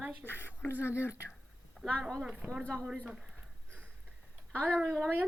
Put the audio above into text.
Forza 4. Lan oğlum, Forza Horizon. Hakikaten uygulama geldi.